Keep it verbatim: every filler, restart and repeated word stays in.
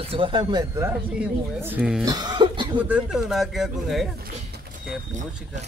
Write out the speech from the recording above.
Suave me trae, güey. Sí. Usted no tengo nada que ver con ella. Qué puchica.